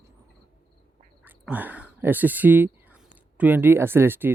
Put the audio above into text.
SSC 20 SLST।